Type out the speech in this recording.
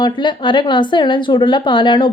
അര ഗ്ലാസ് ഇളം ചൂടുള്ള പാലാണ്.